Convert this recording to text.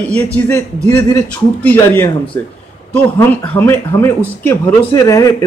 ये चीज़ें धीरे धीरे छूटती जा रही हैं हमसे। तो हमें उसके भरोसे